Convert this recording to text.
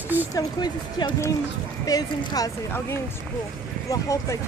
São coisas que alguém fez em casa. Alguém, tipo, uma roupa.